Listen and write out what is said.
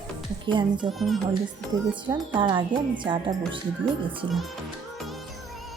ওকে আমি যখন হরলিক্স দিতে গেছিলাম তার আগে আমি চাটা বসিয়ে দিয়ে গেছিলাম।